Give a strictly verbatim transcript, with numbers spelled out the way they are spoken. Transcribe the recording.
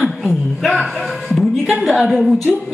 Enggak. Bunyi kan nggak ada wujudnya.